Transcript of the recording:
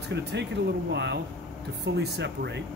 It's going to take it a little while to fully separate.